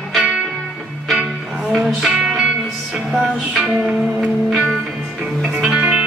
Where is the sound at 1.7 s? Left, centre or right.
Centre.